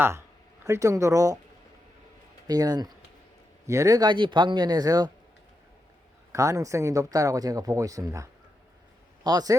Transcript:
할 정도로 이거는 여러 가지 방면에서 가능성이 높다라고 제가 보고 있습니다.